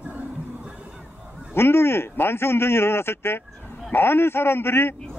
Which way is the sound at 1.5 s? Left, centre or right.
Left.